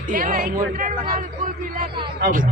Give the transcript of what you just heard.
આ.